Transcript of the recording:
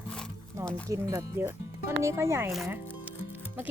หนอนกินแบบเยอะ ต้นนี้ก็ใหญ่นะ